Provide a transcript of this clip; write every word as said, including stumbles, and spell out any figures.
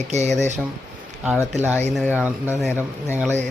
ഏകദേശം ആഴത്തിലായി എന്ന് കാണുന്ന നേരം ഞങ്ങൾ.